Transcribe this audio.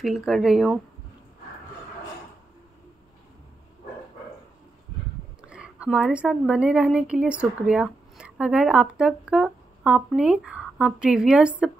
Feel कर रही हूँ। हमारे साथ बने रहने के लिए शुक्रिया। अगर आप तक आपने प्रीवियस।